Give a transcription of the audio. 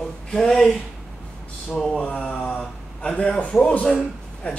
Okay, so and they are frozen and